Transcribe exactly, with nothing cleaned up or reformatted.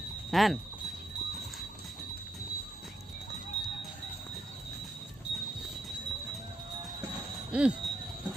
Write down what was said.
นั่น อืม